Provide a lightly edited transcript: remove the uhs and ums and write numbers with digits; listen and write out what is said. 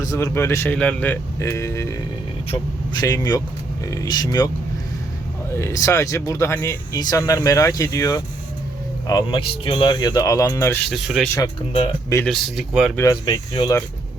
Zıvır böyle şeylerle çok şeyim yok, işim yok. Sadece burada hani insanlar merak ediyor, almak istiyorlar ya da alanlar işte süreç hakkında belirsizlik var, biraz bekliyorlar.